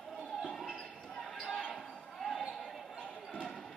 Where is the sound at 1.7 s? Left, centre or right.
Centre.